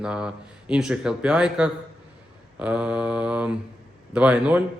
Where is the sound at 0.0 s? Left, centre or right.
Centre.